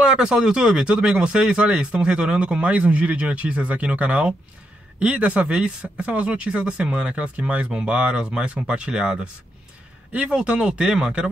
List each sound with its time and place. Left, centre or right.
0.0 s speech: centre
10.3 s speech: centre